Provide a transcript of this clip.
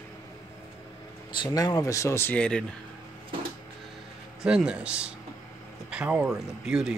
So now I've associated within this the power and the beauty